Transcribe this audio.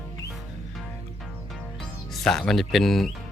สระมันจะเป็น